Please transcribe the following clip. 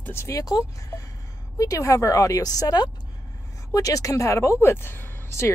This vehicle. We do have our audio setup, which is compatible with Sirius.